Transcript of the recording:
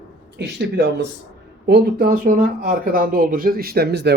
İçli pilavımız olduktan sonra arkadan dolduracağız. İşlemimiz devam.